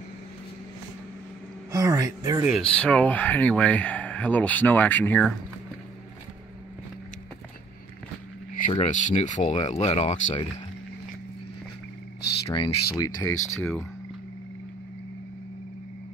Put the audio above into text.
All right, there it is. So anyway, a little snow action here. Sure got a snoot full of that lead oxide. Strange sweet taste too.